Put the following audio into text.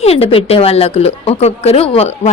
ఎండబెట్టే వాళ్ళు ఒకరు, ఒక్కొక్కరు.